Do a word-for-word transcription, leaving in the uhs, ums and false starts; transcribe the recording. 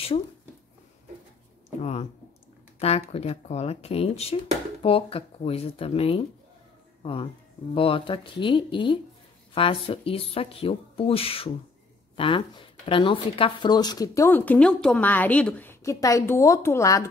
Ó, taco-lhe a cola quente, pouca coisa também, ó, boto aqui e faço isso aqui, eu puxo, tá? Pra não ficar frouxo, que, teu, que nem o teu marido, que tá aí do outro lado.